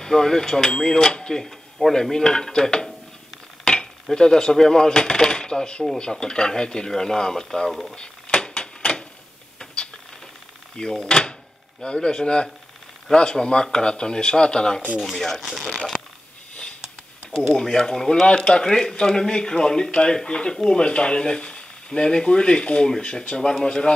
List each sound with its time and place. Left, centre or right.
0.0 s dishes: centre
1.4 s dishes: centre
3.6 s cutlery: left
5.9 s speech: left
6.9 s dishes: centre
7.9 s a sound: left
10.8 s speech: centre
15.0 s speech: centre
17.6 s dishes: centre
18.2 s speech: left
22.8 s dishes: centre
23.2 s speech: left
23.6 s dishes: centre